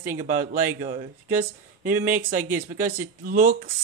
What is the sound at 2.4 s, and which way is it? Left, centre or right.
Speech, centre.